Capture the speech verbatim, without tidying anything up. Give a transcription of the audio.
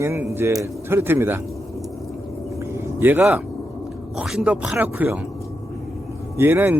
이제 서리태입니다. 얘가 훨씬 더 파랗고요. 얘는.